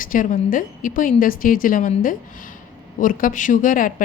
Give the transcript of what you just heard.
Mixer வந்து இப்போ இந்த ஸ்டேஜில் வந்து ஒரு cup sugar add.